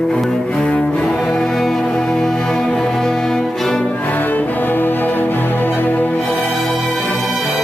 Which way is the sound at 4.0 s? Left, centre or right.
Left.